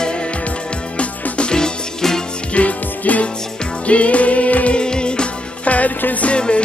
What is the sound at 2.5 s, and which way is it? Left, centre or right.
Music, left.